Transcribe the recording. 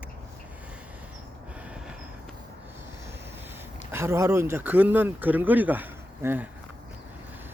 하루하루 이제 걷는 걸음걸이가, 예.